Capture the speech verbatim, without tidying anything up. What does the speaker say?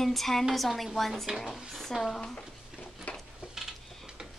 In ten, there's only one zero, so.